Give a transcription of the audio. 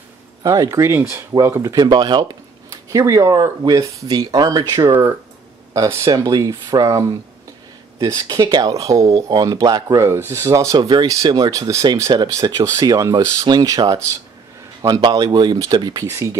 All right, greetings. Welcome to Pinball Help. Here we are with the armature assembly from this kick-out hole on the Black Rose. This is also very similar to the same setups that you'll see on most slingshots on Bolly Williams WPC.